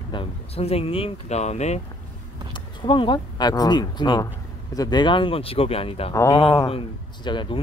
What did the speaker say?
그다음 선생님, 그다음에 소방관? 아, 군인. 그래서 내가 하는 건 직업이 아니다. 내가 하는 건 진짜 그냥 노는.